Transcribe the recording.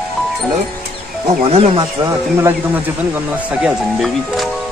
Hello, भन न मात्र, तिम्रो लागि त म जे पनि गर्न सकिहाल्छु नि बेबी।